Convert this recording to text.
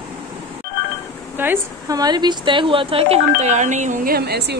Guys हमारे बीच तय हुआ था कि हम तैयार नहीं होंगे, हम ऐसे ही।